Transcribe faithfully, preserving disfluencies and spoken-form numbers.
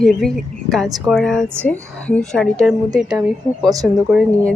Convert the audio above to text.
Heavy কাজ করা আছে শাড়িটার মধ্যে। এটা আমি খুব পছন্দ করে নিয়ে।